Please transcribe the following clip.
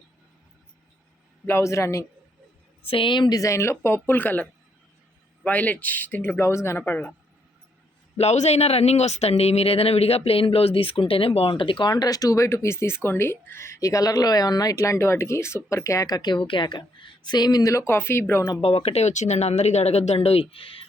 Blouse running. Same డిజైన్లో purple colour, violet. దీంట్లో blouse కనపడలా. Blouse అయినా రన్నింగ్ వస్తుంది. మీరు ఏదైనా విడిగా ప్లెయిన్ బ్లౌజ్ తీసుకుంటేనే బాగుంటుంది. Contrast 2x2 piece తీసుకోండి. ఈ కలర్లో ఏమన్నా ఇట్లాంటి వాటికి సూపర్ కేక, కెవ్వు కేక. సేమ్ ఇందులో కాఫీ బ్రౌన్. అబ్బా, ఒకటే వచ్చిందండి. అందరు ఇది అడగద్దండోయ్.